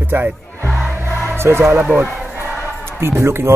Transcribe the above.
Appetite. So it's all about people looking out.